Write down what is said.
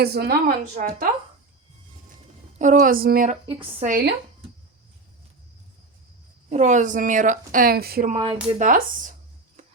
Знизу на манжетах. Розмір XL. Розмір М, фірма Adidas.